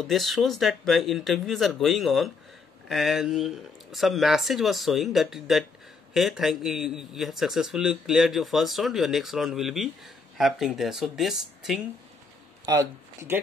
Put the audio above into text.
This shows that my interviews are going on, and some message was showing that hey, thank you, you have successfully cleared your first round, your next round will be happening there. So this thing get.